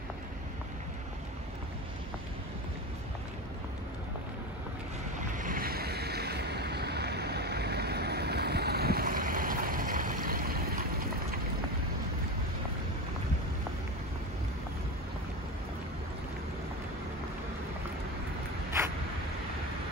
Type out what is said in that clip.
(no speech)